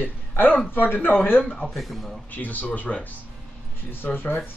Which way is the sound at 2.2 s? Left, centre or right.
Left.